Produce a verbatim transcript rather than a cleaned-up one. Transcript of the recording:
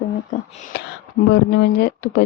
का बरणी म्हणजे तुपाची.